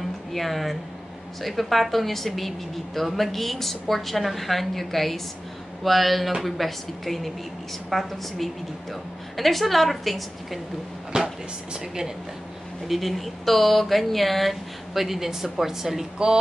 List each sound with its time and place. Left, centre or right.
0.3 s speech: centre
11.1 s a woman's voice: right
12.8 s speech: centre